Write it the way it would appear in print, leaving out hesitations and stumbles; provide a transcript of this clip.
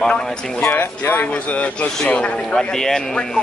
I think was Yeah, it was close to you. At the end,